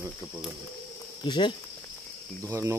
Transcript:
একটা প্রোগ্রাম। কিসে? 2009।